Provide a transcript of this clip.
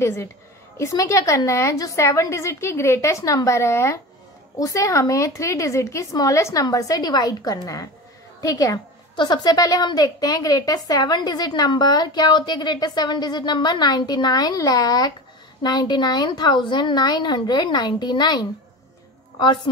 Digit. इसमें क्या करना है, जो 7 डिजिट की ग्रेटेस्ट नंबर है उसे हमें 3 डिजिट की स्मॉलेस्ट नंबर से डिवाइड करना है। ठीक है, तो सबसे पहले हम देखते हैं greatest 7 digit number क्या होती है। Greatest 7 digit number 99,99,999 और।